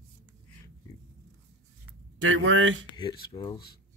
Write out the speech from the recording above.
Gateway. Hit spells.